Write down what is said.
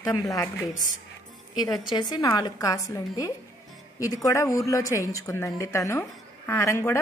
మొత్తం black beads. ఇది వచ్చేసి 4 కాసులండి. ఇది కూడా ఊర్లో చేయించుకుందండి తను. హారం కూడా.